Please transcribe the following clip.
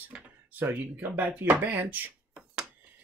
So you can come back to your bench.